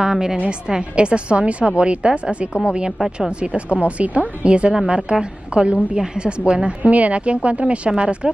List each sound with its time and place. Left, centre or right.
0.0 s a woman's voice: centre